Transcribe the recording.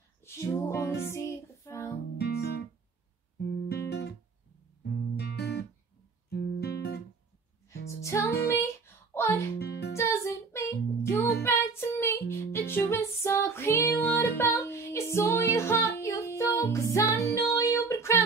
But you only see the frowns. So tell me, what does it mean when you brag to me that your wrists are clean? What about your soul, your heart, your throat? 'Cause I know you've been crying.